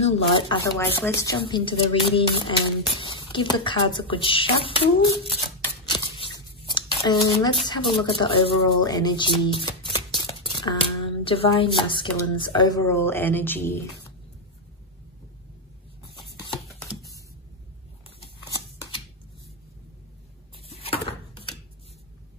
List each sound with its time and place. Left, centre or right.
0.0 s speech: centre
5.6 s scissors: centre
7.9 s speech: centre
9.7 s music: centre
11.2 s speech: centre
16.5 s a sound: centre
20.7 s a sound: centre